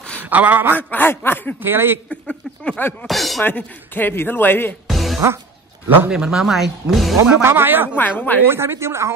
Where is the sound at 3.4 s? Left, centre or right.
Left.